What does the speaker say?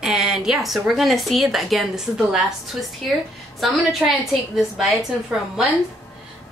And yeah, so we're gonna see it again. This is the last twist here. So I'm gonna try and take this biotin for a month.